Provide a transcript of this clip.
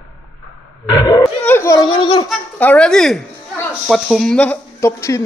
Go, go, go. Are ready? Pathumna top 3.